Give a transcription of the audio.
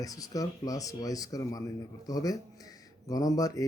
X square plus Y square মান নির্ণয় করতে হবে। গ নম্বর, এ।